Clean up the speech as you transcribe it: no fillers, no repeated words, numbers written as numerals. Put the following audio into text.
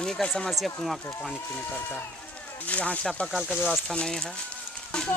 पानी का समस्या कुआं के पानी पीने पड़ता है। यहाँ चापाकल का व्यवस्था नहीं है।